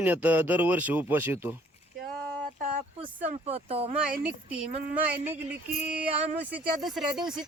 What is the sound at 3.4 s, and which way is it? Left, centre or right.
Speech, right.